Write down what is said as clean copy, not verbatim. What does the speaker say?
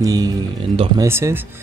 Ni en 2 meses.